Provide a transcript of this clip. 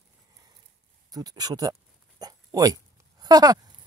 Тут что-то. Ой! Ха-ха!